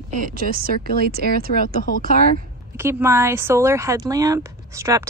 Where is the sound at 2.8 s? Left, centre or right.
Centre.